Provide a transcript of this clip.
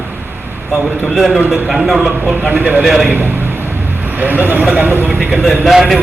അപ്പോൾ ഒരു ചൊല്ല് തന്നെ ഉണ്ട്, കണ്ണുള്ളപ്പോൾ കണ്ണിന്റെ വില അറിയില്ല. അതുകൊണ്ട് നമ്മുടെ കണ്ണ് സൂക്ഷിക്കേണ്ടത് എല്ലാവരുടെയും.